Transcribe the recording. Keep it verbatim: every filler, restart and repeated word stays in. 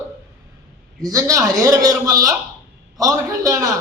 నిజంగా హరిహర వీరమల్ల, పవన్ కళ్యాణ?